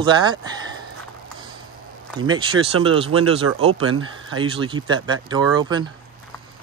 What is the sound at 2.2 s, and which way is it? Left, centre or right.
Speech, centre.